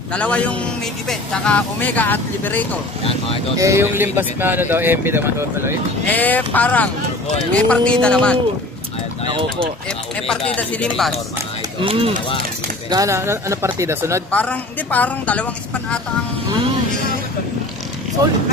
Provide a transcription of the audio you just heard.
Dalawa yung main event, tsaka Omega at Liberator. Yan mga idol. Eh, yung Limbas na ano daw, MB daw matutuloy. Eh, parang may partida naman. Nako po. Eh, may partida si Limbas. Mga idol. Dalawa ang main event. Gana, ano partida sunod? Parang, hindi, parang dalawang span ata ang Solid.